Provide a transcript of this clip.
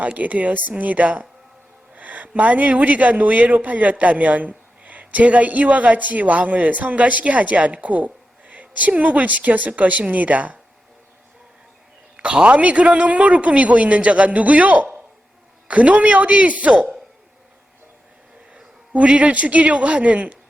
하게 되었습니다. 만일 우리가 노예로 팔렸다면 제가 이와 같이 왕을 성가시게 하지 않고 침묵을 지켰을 것입니다. 감히 그런 음모를 꾸미고 있는 자가 누구요? 그놈이 어디 있소? 우리를 죽이려고 하는